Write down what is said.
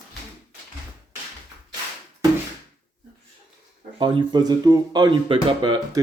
Ani PZU, ani PKP.